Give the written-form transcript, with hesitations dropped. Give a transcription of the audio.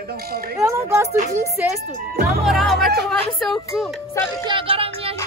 Eu não gosto de incesto. Na moral, vai tomar no seu cu. Sabe que agora a minha rima.